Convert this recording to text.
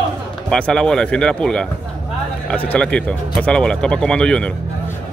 Pasa la bola, defiende la pulga. Hace Chalaquito. Pasa la bola, topa Comando Junior.